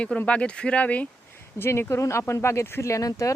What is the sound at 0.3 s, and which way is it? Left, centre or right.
Speech, centre.